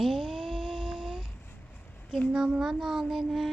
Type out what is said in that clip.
อ๊ะกินนมแล้วนอนเลยนะ